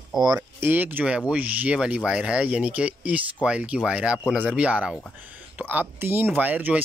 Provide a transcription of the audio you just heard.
और एक जो है वो ये वाली वायर है, यानी कि इस कॉइल की वायर है, आपको नज़र भी आ रहा होगा। तो आप तीन वायर जो है।